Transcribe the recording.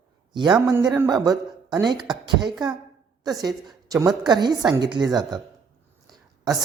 या मंदिरांबाबत अनेक आख्यायिका तसेच चमत्कारही सांगितले जातात. असं.